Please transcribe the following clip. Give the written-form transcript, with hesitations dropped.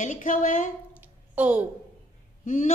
लिखा हुआ है? ओ।